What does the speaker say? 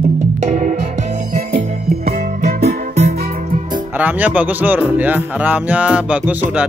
Ramnya bagus lur ya, ramnya bagus, sudah.